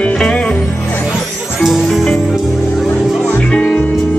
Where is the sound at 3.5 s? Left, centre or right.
Left.